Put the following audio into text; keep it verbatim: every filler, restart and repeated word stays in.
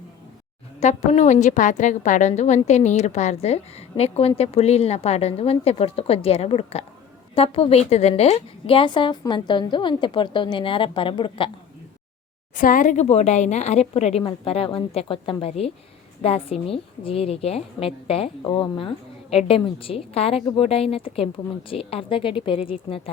ತಪ್ಪುನು ಒಂಜಿ ಪಾತ್ರೆಗ್ ಪಾಡೊಂದು ಒಂತೆ ನೀರು ಪಾರ್ದು ನೆಕ್ಕ್ ಒಂತೆ ಪುಳಿಲ್ನ ಪಾಡೊಂದು ಒಂತೆ ಪೊರ್ತು ಕೊದ್ಯರ ಬುಡ್ಕ. ತಪ್ಪು ಬೇಯ್ತದಂಡು ಗ್ಯಾಸ್ ಆಫ್ ಮಂತೊಂದು ಒಂತೆ ಪೊರ್ತು ಉಂದೆನ್ ಅರಪ್ಪರ ಬುಡ್ಕ. ಸಾರುಗು ಬೋಡಾಯಿನ ಅರೆಪ್ಪು ರೆಡಿ ಮಲ್ಪರ ಒಂತೆ ಕೊತ್ತಂಬರಿ, ದಾಸಿಮಿ, ಜೀರಿಗೆ, ಮೆತ್ತೆ, ಓಮ, ಎಡ್ಡೆ ಮುಂಚಿ, ಖಾರಗ್ ಬೋಡಾಯಿನತ್ ಕೆಂಪು ಮುಂಚಿ, ಅರ್ಧ ಗಡಿ ಪೆರಿದಿತ್ತಿನ.